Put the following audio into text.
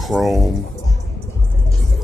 Chrome.